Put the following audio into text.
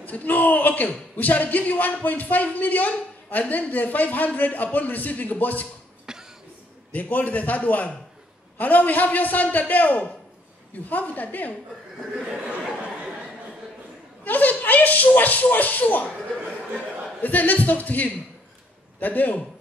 Said, no, okay, we shall give you 1.5 million and then the 500 upon receiving Bosco. They called the third one. Hello, we have your son Tadeo. You have Tadeo? I said, are you sure, sure, sure? They said, let's talk to him. Tadeo.